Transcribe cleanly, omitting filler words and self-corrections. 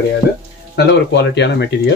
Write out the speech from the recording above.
கிடையாது. நல்ல ஒரு குவாலிட்டியான மெட்டீரியல்.